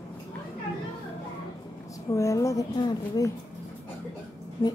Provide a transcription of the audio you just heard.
Surweeladii aan rabay.